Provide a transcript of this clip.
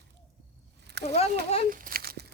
มาเบิ่ง มาเบิ่ง